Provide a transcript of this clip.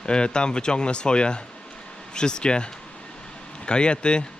Tam wyciągnę swoje wszystkie kajety.